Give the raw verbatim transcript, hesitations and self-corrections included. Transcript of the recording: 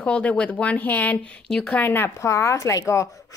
Hold it with one hand, you kind of pause, like go.